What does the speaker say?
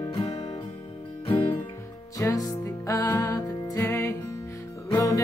Just the other day, I rode